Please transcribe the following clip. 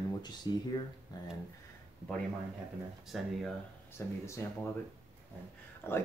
What you see here, and a buddy of mine happened to send me the sample of it, and I like.